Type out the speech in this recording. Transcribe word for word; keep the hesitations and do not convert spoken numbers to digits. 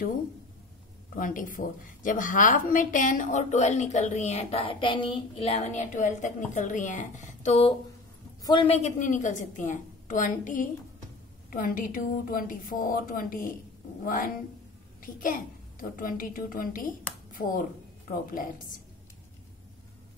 Two twenty four. जब half में ten और ट्वेल्व निकल रही हैं, टेन, इलेवन या ट्वेल्व तक निकल रही हैं, तो फुल में कितनी निकल सकती हैं? Twenty, twenty two, twenty four, twenty one, ठीक है, तो twenty two, twenty four droplets.